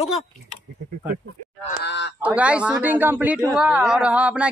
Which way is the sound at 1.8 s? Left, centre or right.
Left.